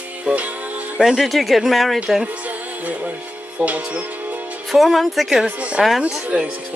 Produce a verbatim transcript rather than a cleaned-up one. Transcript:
But When did you get married then? We got married four months ago. Four months ago. And? Yeah, six.